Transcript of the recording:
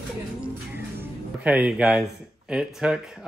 Okay, you guys, it took